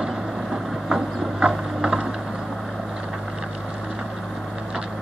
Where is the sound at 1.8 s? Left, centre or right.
Centre.